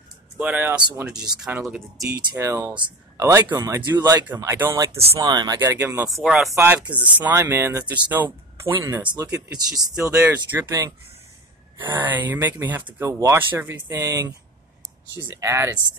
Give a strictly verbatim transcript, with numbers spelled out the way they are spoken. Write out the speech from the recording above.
But I also wanted to just kind of look at the details. I like 'em. I do like 'em. I don't like the slime. I gotta give 'em a four out of five 'cause the slime, man, that there's no point in this. Look at it's just still there. It's dripping. Ah, you're making me have to go wash everything. It's just added stuff.